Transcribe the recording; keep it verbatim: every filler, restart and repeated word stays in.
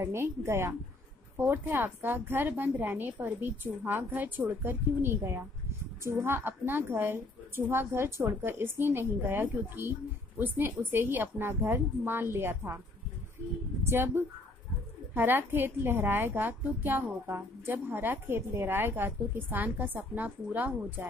करने गया। फोर्थ है आपका, घर बंद रहने पर भी चूहा घर छोड़कर क्यों नहीं गया? चूहा अपना घर चूहा घर छोड़कर इसलिए नहीं गया क्योंकि उसने उसे ही अपना घर मान लिया था। जब हरा खेत लहराएगा तो क्या होगा? जब हरा खेत लहराएगा तो किसान का सपना पूरा हो जाए।